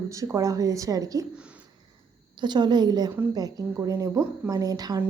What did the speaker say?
লুচি করা হয়েছে আর কি। তো চলো এগুলো এখন প্যাকিং করে নেব, মানে ঠান্ডা।